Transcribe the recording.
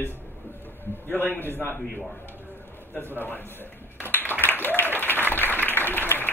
Your language is not who you are. That's what I wanted to say.